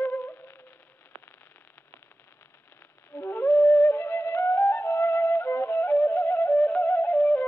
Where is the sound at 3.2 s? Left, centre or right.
Left.